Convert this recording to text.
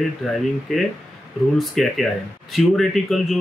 Driving के rules क्या क्या है। थियोरेटिकल जो